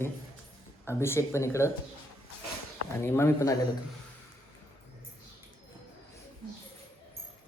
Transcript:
अभिषेक पण इकडं आणि मम्मी पण आलेलं होतं.